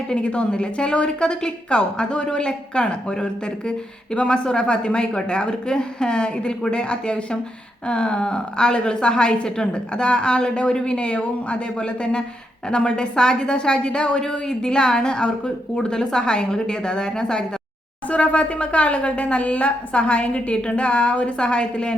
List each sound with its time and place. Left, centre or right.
0.2 s a woman's voice: left
10.9 s a woman's voice: left
18.3 s a woman's voice: left